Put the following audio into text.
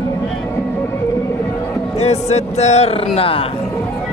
Es eterna.